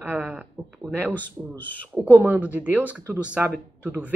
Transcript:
O comando de Deus, que tudo sabe, tudo vê.